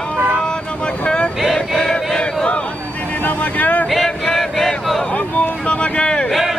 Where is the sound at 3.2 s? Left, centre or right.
Left.